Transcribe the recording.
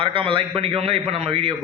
மறக்காமல் லைக் பண்ணிக்கோங்க. இப்போ நம்ம வீடியோ.